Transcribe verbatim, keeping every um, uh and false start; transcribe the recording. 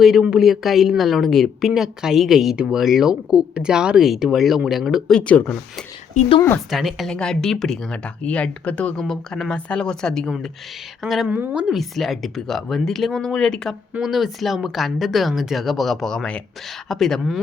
എരിവും പുളിയൊക്കെ അതിൽ നല്ലോണം കയറും. പിന്നെ കൈ കഴുകിയിട്ട് വെള്ളവും ജാറ് കഴുകിയിട്ട് വെള്ളവും കൂടി അങ്ങോട്ട് ഒഴിച്ച് കൊടുക്കണം. ഇതും മസ്റ്റാണ്, അല്ലെങ്കിൽ അടി പിടിക്കും കേട്ടോ ഈ അടുപ്പത്ത് വെക്കുമ്പം, കാരണം മസാല കുറച്ച് അധികമുണ്ട്. അങ്ങനെ മൂന്ന് വിസിൽ അടുപ്പിക്കുക. വെന്തില്ലെങ്കിൽ ഒന്നും കൂടി അടിക്കാം. മൂന്ന് വിസിലാകുമ്പോൾ കണ്ടത് അങ്ങ് ജഗ പുക പുകമയം. അപ്പോൾ ഇതാ.